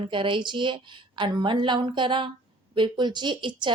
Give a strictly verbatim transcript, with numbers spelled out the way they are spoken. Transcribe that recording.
करायची आहे आणि मन लावून करा. बिलकुल जी इच्छा.